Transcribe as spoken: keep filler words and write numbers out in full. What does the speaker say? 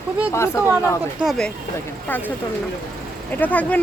খুবই দ্রুত অর্ডার করতে হবে। দেখেন। পাঁচ হাত ওড়না। এটা থাকবে।